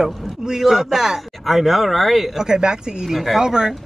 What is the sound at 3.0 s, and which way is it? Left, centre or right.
Speech, centre.